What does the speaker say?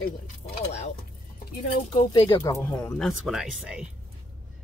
I went all out. You know, go big or go home. That's what I say.